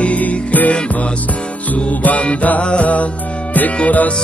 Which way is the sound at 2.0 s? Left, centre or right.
Left.